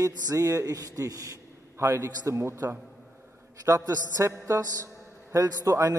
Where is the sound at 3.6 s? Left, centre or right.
Right.